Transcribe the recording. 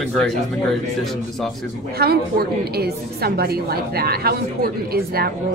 Been great. He's been great addition this offseason. How important is somebody like that? How important is that role?